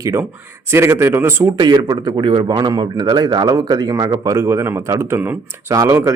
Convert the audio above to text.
சீரகத்தயிர் வந்து சூட்டை ஏற்படுத்தக்கூடிய ஒரு பானம் அப்படின்றதால இது அளவுக்கு அதிகமாக பருகுவதை நம்ம தடுத்தணும். ஸோ அளவுக்கு